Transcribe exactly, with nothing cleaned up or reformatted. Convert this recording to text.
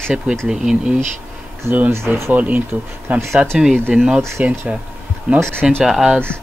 Separately in each zones they fall into. So I'm starting with the North Central. North Central has.